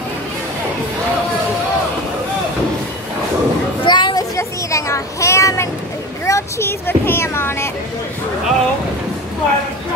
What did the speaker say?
Brian was just eating a ham and grilled cheese with ham on it. Uh-oh.